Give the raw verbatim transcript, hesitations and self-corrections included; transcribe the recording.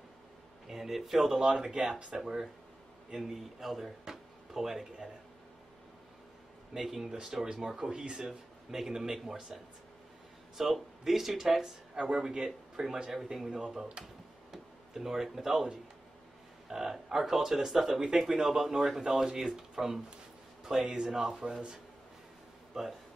And it filled a lot of the gaps that were in the Elder Poetic Edda, making the stories more cohesive, making them make more sense. So these two texts are where we get pretty much everything we know about the Nordic mythology. Uh, our culture, the stuff that we think we know about Nordic mythology is from plays and operas, but